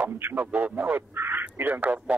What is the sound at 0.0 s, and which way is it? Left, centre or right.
Speech, right.